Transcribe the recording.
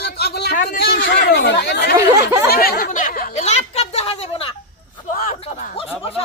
লাভ cup দেখা যাবো না।